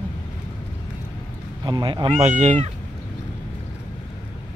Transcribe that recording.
MM របស់យើង។